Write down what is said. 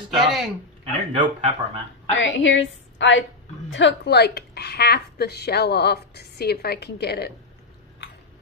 Getting. And there's no peppermint. All right, here's, I took like half the shell off to see if I can get it.